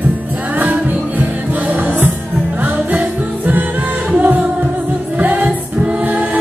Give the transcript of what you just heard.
Caminemos, tal vez nos veremos después.